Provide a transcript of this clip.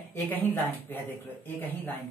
एक ही लाइन पे है, देख लो एक ही लाइन।